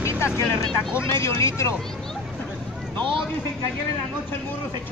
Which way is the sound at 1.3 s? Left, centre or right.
Left.